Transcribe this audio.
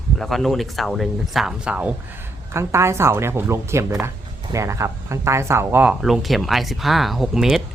แล้วก็นู่นอีกเสาหนึ่งสามเสา ข้างใต้เสาเนี่ยผมลงเข็มเลยนะเนี่ยนะครับ ข้างใต้เสาก็ลงเข็ม I15 6 เมตร